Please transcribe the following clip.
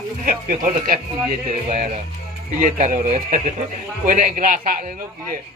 Ngono kan piye jare bayar. Piye jar ora. Kowe nek ngrasakne ngono piye?